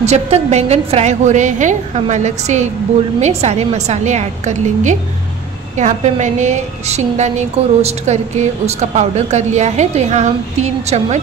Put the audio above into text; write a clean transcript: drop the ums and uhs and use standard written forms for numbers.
जब तक बैंगन फ्राई हो रहे हैं हम अलग से एक बोल में सारे मसाले ऐड कर लेंगे। यहाँ पे मैंने शिंगदाने को रोस्ट करके उसका पाउडर कर लिया है, तो यहाँ हम 3 चम्मच